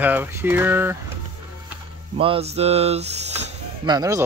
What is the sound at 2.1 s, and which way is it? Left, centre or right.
Speech, right.